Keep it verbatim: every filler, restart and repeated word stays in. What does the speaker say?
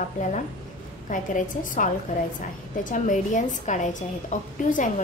आपल्याला काय करायचं आहे? सॉल्व करायचं आहे. त्याच्या मेडियन्स काढायचे आहेत. Obtuse angle.